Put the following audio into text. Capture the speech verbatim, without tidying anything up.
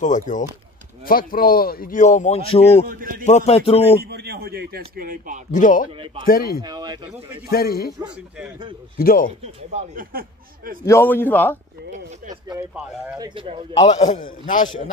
Stovek, jo? Fakt pro Igiho, Monču, pro Petru. Výborně hoděj, to je skvělý pár. Kdo? Který? Který? Kdo? Jo, oni dva? To je skvělý pár. Ale eh, náš,